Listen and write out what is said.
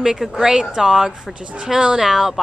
Make a great dog for just chilling out.